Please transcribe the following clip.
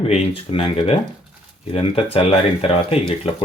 వేయించుకున్నాం కదా, ఇదంతా చల్లారిన తర్వాత ఇట్లా.